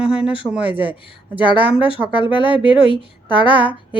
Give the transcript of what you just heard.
হয় না সময় যায়। যারা আমরা সকালবেলায় বেরোই তারা।